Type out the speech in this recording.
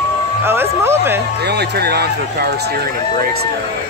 Oh, it's moving. They only turn it on for power steering and brakes, apparently.